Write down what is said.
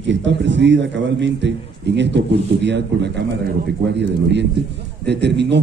Que está presidida cabalmente en esta oportunidad por la Cámara Agropecuaria del Oriente, determinó.